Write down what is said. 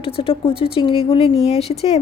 ছোট ছোট কুচু চিংড়িগুলি নিয়ে এসেছে।